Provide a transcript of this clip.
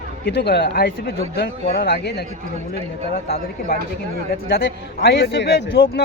কিন্তু আইএসএফে যোগদান করার আগে নাকি তৃণমূলের নেতারা তাদেরকে বাড়ি থেকে নিয়ে গেছে যাতে আইএসএফে যোগ না।